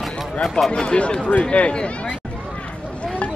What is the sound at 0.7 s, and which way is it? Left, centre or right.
Speech, left.